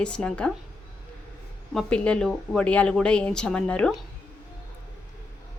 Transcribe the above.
వేసినాక మా పిల్లలు వడియాలు కూడా వేయించమన్నారు.